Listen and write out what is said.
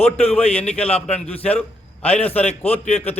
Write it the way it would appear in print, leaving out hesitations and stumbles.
కోర్టుకు పోయి ఎన్నికలు ఆపడానికి చూశారు. అయినా సరే కోర్టు యొక్క